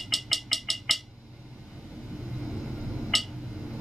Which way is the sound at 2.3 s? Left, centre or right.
Centre.